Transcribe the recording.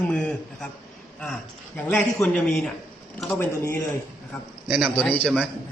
มือนะครับ อย่างแรกที่ควรจะมีเนี่ยก็ต้องเป็นตัวนี้เลยนะครับ แนะนำตัวนี้ใช่ไหม